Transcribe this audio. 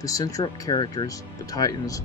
The central characters, the Titans,